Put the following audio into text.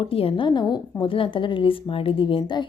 OTಯನ್ನು ನಾವು ಮೊದಲ ಹಂತದಲ್ಲಿ ರಿಲೀಸ್ ಮಾಡಿದ್ದೀವಿ ಅಂತ.